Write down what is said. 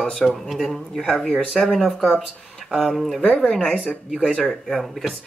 Also, and then you have here Seven of Cups. Very, very nice that you guys are, because